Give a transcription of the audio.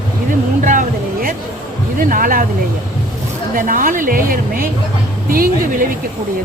இது மூன்றாவது லேயர், இது நாலாவது லேயர். இந்த 4 லேயருமே தீங்கு விளைவிக்கக்கூடியது.